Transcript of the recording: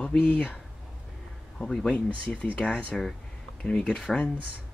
We'll be waiting to see if these guys are going to be good friends.